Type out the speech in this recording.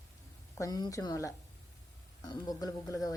కొంచెం అలా బొగ్గులు బొగ్గులుగా.